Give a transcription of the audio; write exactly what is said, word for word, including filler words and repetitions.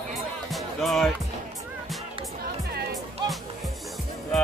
Doei.